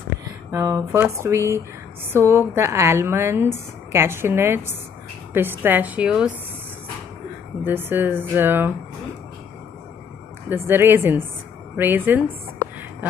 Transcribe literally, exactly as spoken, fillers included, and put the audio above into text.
Uh, first we soak the almonds, cashew nuts, pistachios. This is uh, this is the raisins. Raisins.